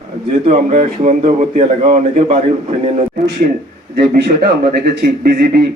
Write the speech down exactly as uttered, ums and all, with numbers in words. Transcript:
যেহেতু আমরা সীমান্তবর্তী এলাকা, অনেকের বাড়ি ফেনী নদী। পুশিন যে বিষয়টা আমরা দেখেছি, বিজিবি।